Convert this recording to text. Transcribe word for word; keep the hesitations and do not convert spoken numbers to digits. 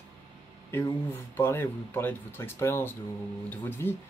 Et où vous parlez, vous parlez de votre expérience, de, de votre vie.